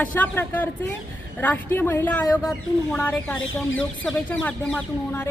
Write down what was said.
अशा प्रकारचे राष्ट्रीय महिला आयोगातून होणारे कार्यक्रम, लोकसभेच्या माध्यमातून होणारे.